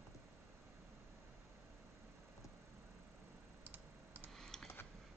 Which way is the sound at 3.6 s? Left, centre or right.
Right.